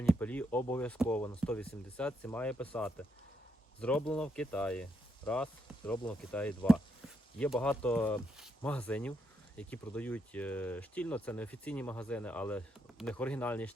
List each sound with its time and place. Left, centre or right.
0.0 s speech: centre